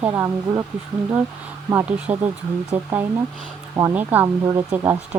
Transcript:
আর আমগুলো কি সুন্দর মাটির সাথে ঝুলছে, তাই না? অনেক আম ধরেছে গাছটা।